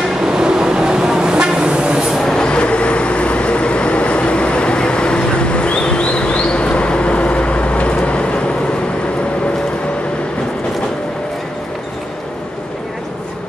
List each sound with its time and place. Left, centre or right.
0.2 s vehicle: centre
2.2 s vehicle: centre